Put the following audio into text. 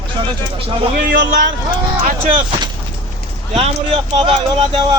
Bugün yollar açık. Yağmur yok baba, yola devam.